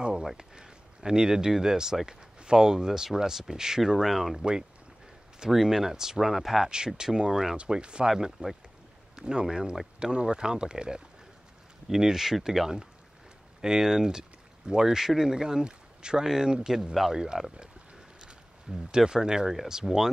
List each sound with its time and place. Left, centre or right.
0.0 s a sound: centre
0.4 s speech: centre
5.5 s speech: centre
7.0 s speech: centre
8.1 s speech: centre
9.1 s speech: right
18.7 s speech: centre